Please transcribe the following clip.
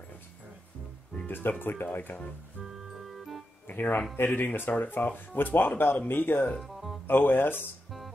Right. You can just double click the icon. And here I'm editing the startup file. What's wild about AmigaOS